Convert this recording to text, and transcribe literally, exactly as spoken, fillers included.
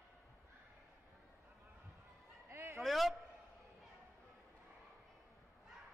Kali up.